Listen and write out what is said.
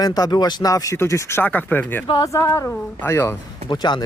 Byłaś na wsi, to gdzieś w krzakach pewnie. Bazaru. A jo, bociany.